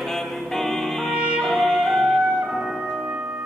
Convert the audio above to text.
And me.